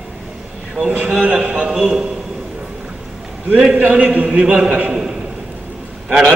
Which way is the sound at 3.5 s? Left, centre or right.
Centre.